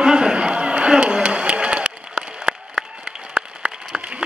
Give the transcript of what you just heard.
感謝します。ありがとうございます。